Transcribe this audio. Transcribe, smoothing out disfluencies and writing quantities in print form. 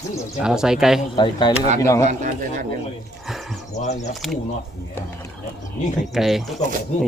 เอาใส่ไก่ ใส่ไก่เลยครับพี่น้องครับ ใส่ไก่ ใส่ไก่